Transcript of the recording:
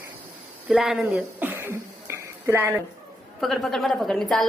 तुला आनंद येऊ, तुला आनंद. पकड पकड मला पकड, मी चाललो.